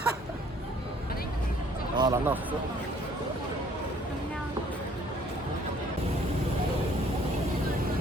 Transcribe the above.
아, 날라왔어?